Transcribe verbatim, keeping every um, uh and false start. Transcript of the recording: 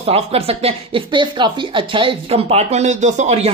साफ कर सकते हैं। स्पेस काफी अच्छा है इस कंपार्टमेंट में दोस्तों। और यहाँ।